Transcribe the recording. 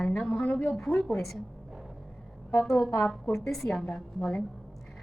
না, মহানবীও ভুল করেছেন। কত পাপ করতেছি আমরা বলেন।